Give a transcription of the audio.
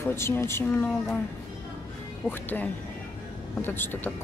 Очень-очень много. Ух ты. Вот это что такое?